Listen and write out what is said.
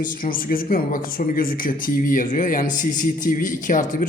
için orası gözükmüyor ama bakın sonu gözüküyor. TV yazıyor. Yani CCTV 2 artı 1.